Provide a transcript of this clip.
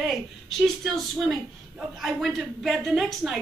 She's still swimming. I went to bed the next night.